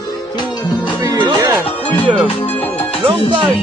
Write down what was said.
2, 3 years, yeah. 3 years. Long time.